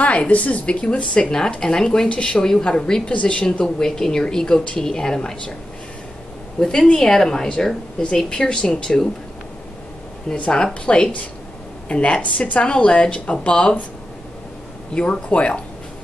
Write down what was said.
Hi, this is Vicki with Signot, and I'm going to show you how to reposition the wick in your Ego-T atomizer. Within the atomizer is a piercing tube, and it's on a plate, and that sits on a ledge above your coil.